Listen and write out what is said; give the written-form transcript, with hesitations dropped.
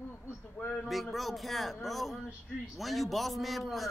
What's the word? Big bro cap, bro. On the streets, when you boss man?